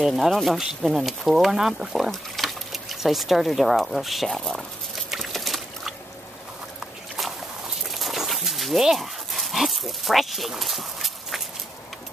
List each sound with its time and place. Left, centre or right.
0.0 s speech: centre
5.2 s liquid: centre
7.9 s dog: centre